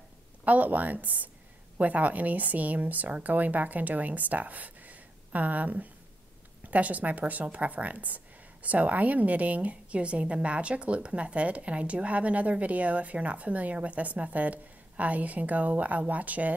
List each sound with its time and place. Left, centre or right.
0.5 s a woman's voice: right